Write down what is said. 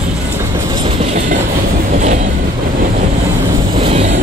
(no speech)